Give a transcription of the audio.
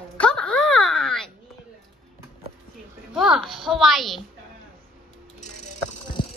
Come on! Oh, Hawaii.